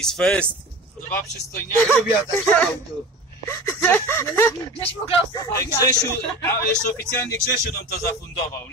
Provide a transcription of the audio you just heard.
Jest fest. Dwa przystojniaki. Lubiã takie auto. Grzesiu mŏ klaustrofobia. Grzesiu, a jeszcze oficjalnie Grzesiu nōm to zafundował.